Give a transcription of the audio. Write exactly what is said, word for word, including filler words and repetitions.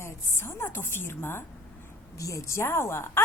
Co na to firma? Wiedziała.